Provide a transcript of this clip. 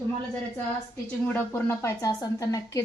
तुम्हाला जर याचा स्टिचिंग व्हिडिओ पूर्ण पाहायचा असेल तर नक्की.